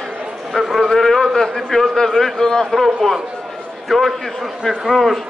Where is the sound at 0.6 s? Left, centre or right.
Left.